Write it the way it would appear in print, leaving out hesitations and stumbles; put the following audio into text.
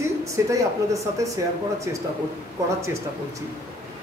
সেটাই আপনাদের সাথে শেয়ার করার চেষ্টা করছি।